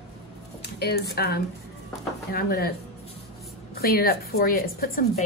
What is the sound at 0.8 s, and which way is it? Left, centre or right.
A woman's voice, left.